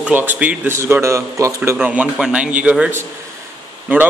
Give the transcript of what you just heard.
Clock speed. This has got a clock speed of around 1.9 gigahertz. No doubt.